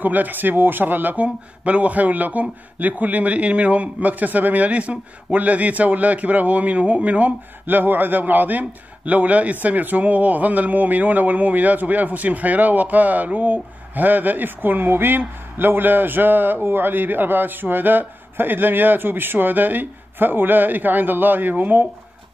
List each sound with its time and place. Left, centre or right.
0.0 s a man's voice: right